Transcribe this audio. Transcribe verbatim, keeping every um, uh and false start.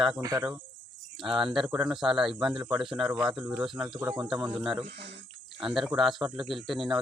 దాకా ఉంటారు. ఆ, అందరు కూడాను చాలా ఇబ్బందులు పడుతున్నారు. వాతులు విరోచనాలతో కూడా కొంతమంది ఉన్నారు. అందరు కూడా హాస్పిటల్కి వెళ్తే నిన్న.